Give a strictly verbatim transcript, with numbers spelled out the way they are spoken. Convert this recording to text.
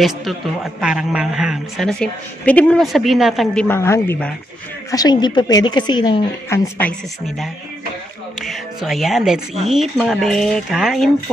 Pesto to at parang manghang. Sana si, pwede mo naman sabihin natin di manghang, di ba? Kaso hindi pa pwede kasi ang, ang spices nila. So, ayan, let's eat mga be. Kain po.